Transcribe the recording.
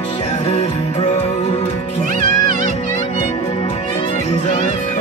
Shattered and broken, things I have.